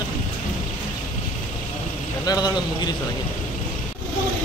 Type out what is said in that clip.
ಕನ್ನಡದಾಗ ಒಂದು ಮುಗಿರಿ ಸರ್ ಹಂಗೆ.